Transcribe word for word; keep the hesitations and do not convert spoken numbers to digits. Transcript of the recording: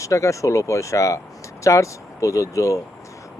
টাকা ষোলো পয়সা, চার্জ প্রযোজ্য।